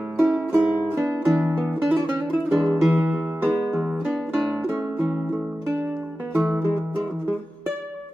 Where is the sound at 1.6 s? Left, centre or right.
Right.